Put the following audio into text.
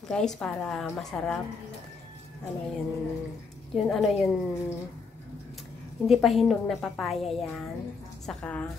Guys, para masarap. Ano yun, hindi pa hinog na papaya yan. Saka,